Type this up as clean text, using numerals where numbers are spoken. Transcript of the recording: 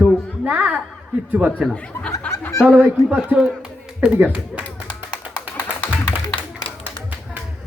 না। কিচ্ছু পাচ্ছে না। তাহলে ভাই কি পাচ্ছ? এদিকে আসো।